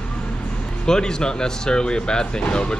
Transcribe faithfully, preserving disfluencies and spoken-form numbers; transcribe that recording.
Bloody's not necessarily a bad thing though, but